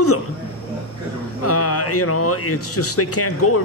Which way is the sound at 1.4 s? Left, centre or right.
Left.